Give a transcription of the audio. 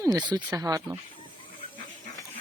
Ну, несуться гарно.